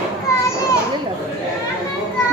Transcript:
ಬರಲಿಲ್ಲ ಅದು.